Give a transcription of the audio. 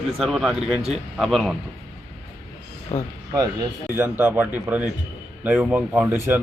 सर्व नागरिकांचे आभार मानतो. जनता पार्टी प्रणित नवी उमंग फाउंडेशन.